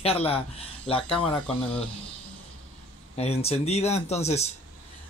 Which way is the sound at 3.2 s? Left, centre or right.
Centre.